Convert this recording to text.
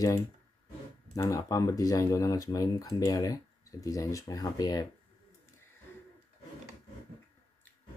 ꯅꯪꯅ ꯑꯄꯥꯝꯕ ꯗꯤꯖꯥꯏꯟꯗꯣ ꯅꯪꯅ ꯁꯨꯃꯥꯏꯅ ꯈꯟꯕ ꯌꯥꯔꯦ꯫ ꯗꯤꯖꯥꯏꯟꯁꯦ ꯁꯨꯃꯥꯏꯅ ꯍꯥꯞꯄ ꯌꯥꯏ꯫